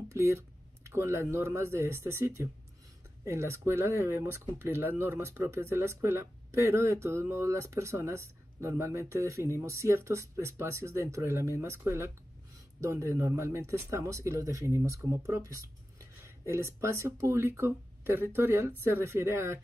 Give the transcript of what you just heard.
Cumplir con las normas de este sitio. En la escuela debemos cumplir las normas propias de la escuela, pero de todos modos las personas normalmente definimos ciertos espacios dentro de la misma escuela donde normalmente estamos y los definimos como propios. El espacio público territorial se refiere a